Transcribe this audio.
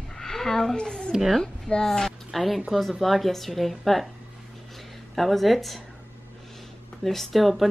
House. Yeah. I didn't close the vlog yesterday, but that was it. There's still a bunch.